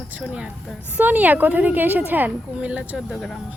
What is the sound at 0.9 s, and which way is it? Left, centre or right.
Speech, right.